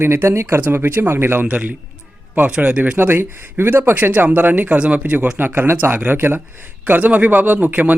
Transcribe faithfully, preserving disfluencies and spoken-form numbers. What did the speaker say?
नेत्यांनी कर्जमाफीची मागणी लावून धरली. पावसाळी अधिवेशनातही विविध पक्षांच्या आमदारांनी कर्जमाफीची घोषणा करण्याचा आग्रह केला. कर्जमाफीबाबत मुख्यमंत्री.